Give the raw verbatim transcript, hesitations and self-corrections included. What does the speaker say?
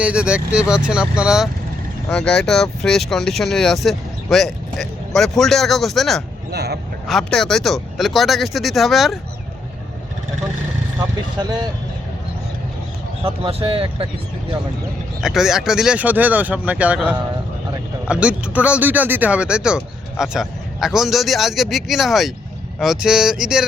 এই যে দেখতে পাচ্ছেন আপনারা, আহ, গাড়িটা ফ্রেশ কন্ডিশনে আছে ভাই। এ, মানে ফুল টাকার কাগজ, তাই না? না, হাফ টাকা। হাফ টাকা, তাই তো? তাহলে কয়টা কিস্তি দিতে হবে আর? এখন ছাব্বিশ সালে সাত মাসে একটা কিস্তি দেওয়া লাগবে। একটা একটা দিলে শোধ হয়ে যাবে সব, নাকি আর একটা? আর একটা। আর দুই, টোটাল দুইটা দিতে হবে, তাই তো? আচ্ছা, এখন যদি আজকে বিক্রি না হয়, হচ্ছে ঈদের।